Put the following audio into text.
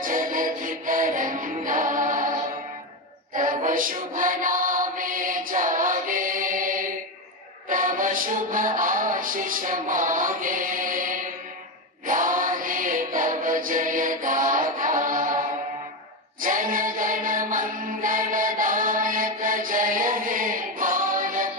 जलधि तरंगा, तव शुभ नामे जागे, तव शुभ आशीष मागे, गाहे तव जय गाथा. जनगण मंगलदायक जय हे भारत.